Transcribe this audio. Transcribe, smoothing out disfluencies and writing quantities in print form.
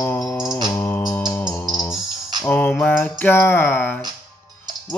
Oh my God.